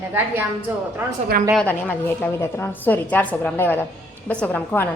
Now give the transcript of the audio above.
અને ગાંઠિયા આમ જો 300 ગ્રામ લાવ્યા હતા ને એમાંથી એટલા બધા 3, સોરી, 400 ગ્રામ લાવ્યા હતા, 200 ગ્રામ ખવાના.